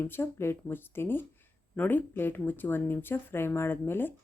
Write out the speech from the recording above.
ನಿಮಿಷ ಪ್ಲೇಟ್ ಮುಚ್ತೀನಿ. ನೋಡಿ, ಪ್ಲೇಟ್ ಮುಚ್ಚಿ 1 ನಿಮಿಷ ಫ್ರೈ ಮಾಡಿದ್ಮೇಲೆ.